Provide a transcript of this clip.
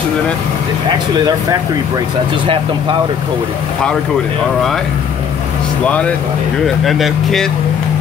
In it? Actually, they're factory brakes. I just have them powder coated. Powder coated, all right. Slot it, good. And the kit?